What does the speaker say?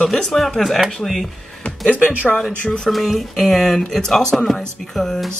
So this lamp has actually, it's been tried and true for me, and it's also nice because